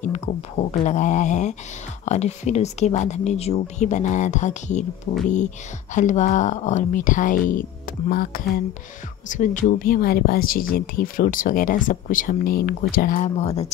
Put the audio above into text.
इनको भोग लगाया है। और फिर उसके बाद हमने जो भी बनाया था, खीर पूड़ी, हलवा और मिठाई, माखन, उसके बाद जो भी हमारे पास चीज़ें थी, फ्रूट्स वगैरह, सब कुछ हमने इनको चढ़ाया बहुत अच्छे।